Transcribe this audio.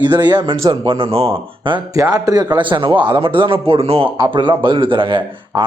இதில் ஏன் மென்ஷன் பண்ணணும், தியேட்டருக்கு கலெக்ஷனவோ அதை மட்டும் தானே போடணும் அப்படிலாம் பதில் தராங்க.